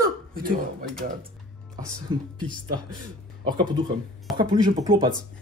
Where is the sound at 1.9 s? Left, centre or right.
Centre.